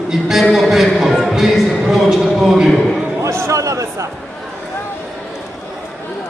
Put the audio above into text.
I Petko Petkov, please approach the podium.